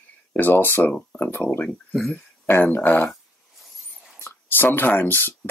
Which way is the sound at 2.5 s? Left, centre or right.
Left.